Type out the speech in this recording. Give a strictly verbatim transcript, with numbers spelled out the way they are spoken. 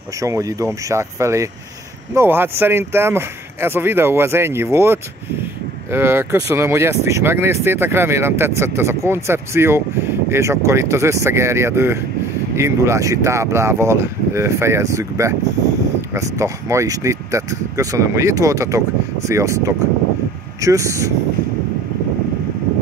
A Somogyi dombság felé. No, hát szerintem ez a videó ez ennyi volt. Köszönöm, hogy ezt is megnéztétek, remélem tetszett ez a koncepció, és akkor itt az összegerjedő indulási táblával fejezzük be ezt a mai snittet. Köszönöm, hogy itt voltatok, sziasztok! Tschüss!